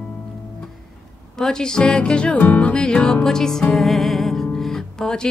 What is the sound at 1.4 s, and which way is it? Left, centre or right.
Music, centre.